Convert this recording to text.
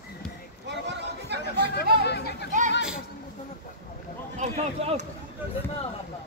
Out, out, out.